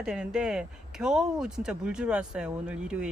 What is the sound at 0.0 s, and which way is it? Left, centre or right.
Speech, centre.